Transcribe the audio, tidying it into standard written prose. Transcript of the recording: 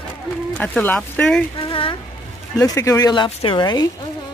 That's a lobster? Uh-huh. Looks like a real lobster, right? Uh-huh.